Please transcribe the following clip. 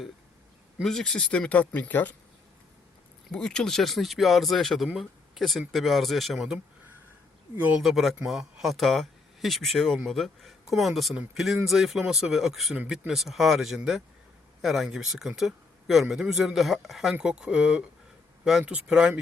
Müzik sistemi tatminkar. Bu 3 yıl içerisinde hiçbir arıza yaşadım mı? Kesinlikle bir arıza yaşamadım. Yolda bırakma, hata, hiçbir şey olmadı. Kumandasının pilinin zayıflaması ve aküsünün bitmesi haricinde herhangi bir sıkıntı görmedim. Üzerinde Hankook Ventus Prime.